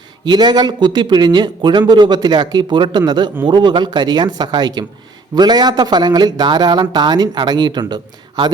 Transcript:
ഇലകൾ കുത്തിപ്പിഴിഞ്ഞ് കുഴമ്പ് രൂപത്തിലാക്കി പുരട്ടുന്നത് മുറിവുകൾ കരിയാൻ സഹായിക്കും. വിളയാത്ത ഫലങ്ങളിൽ ധാരാളം ടാനിൻ അടങ്ങിയിട്ടുണ്ട്.